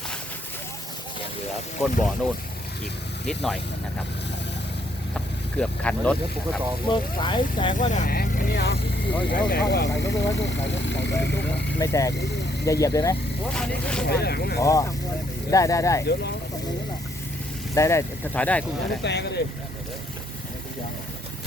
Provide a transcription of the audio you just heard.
ยังเหลือก้นบ่อนู่นอีกนิดหน่อยนะครับ สักเกือบคันรถนะครับ เบิกสายแตกว่าเนี่ย อันนี้เหรอ ใส่รถไปไว้ใส่รถใส่รถ ไม่แตกอย่าเหยียบเลยไหม อ๋อ ได้ได้ได้ ได้ได้ถอยได้กุ้งถอยได้ แตกกันดิ